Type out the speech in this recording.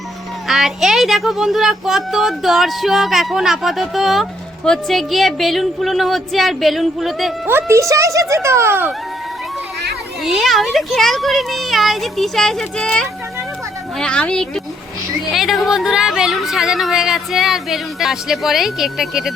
আর এই দেখো বন্ধুরা কত দর্শক। এখন আপাতত হচ্ছে গিয়ে বেলুন ফুলানো হচ্ছে। আর বেলুন ফুলোতে ও তিশা এসেছে তো, আমি তো খেয়াল করিনি। আর এই যে তিশা এসেছে, আমি একটু এই দেখো বন্ধুরা বেলুন সাজানো হয়ে গেছে। আর বেলুনটা আসলে পরেই কেকটা কেটে।